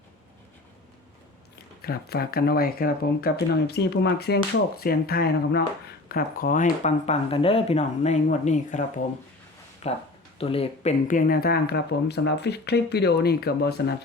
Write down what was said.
ครับฝากกันเอาไว้ครับผมกับพี่น้อง FC ผู้มักเสี่ยงโชคเสี่ยงทายนะครับเนาะครับขอให้ปังๆกันเด้อพี่น้องในงวดนี้ครับผม ครับตัวเลขเป็นเพียงแนวทางครับผมสำหรับคลิปวิดีโอนี้ก็บอสนับ